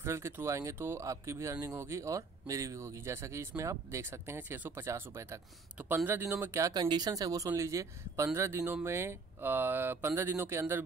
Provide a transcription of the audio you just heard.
Referral के through आएंगे तो आपकी भी अर्निंग होगी और मेरी भी होगी, जैसा कि इसमें आप देख सकते हैं 650 रुपये तक। तो 15 दिनों में क्या कंडीशंस है वो सुन लीजिए। 15 दिनों में 15 दिनों के अंदर।